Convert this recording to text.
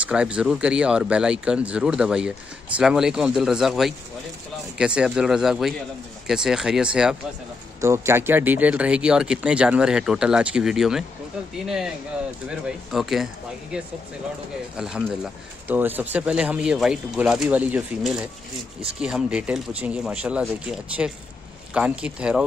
Subscribe ज़रूर करिए और बेल आइकन ज़रूर दबाइए। अस्सलाम वालेकुम अब्दुल रज़ाक भाई, कैसे अब्दुल रज़ाक भाई, कैसे खैरियत से आप? तो क्या क्या डिटेल रहेगी और कितने जानवर है टोटल आज की वीडियो में? टोटल 3 है जुबैर भाई। ओके, बाकी के सब सेल आउट हो गए अल्हम्दुलिल्लाह। तो सबसे पहले हम ये वाइट गुलाबी वाली जो फीमेल है इसकी हम डिटेल पूछेंगे। माशाल्लाह देखिए, अच्छे कान की ठहराव।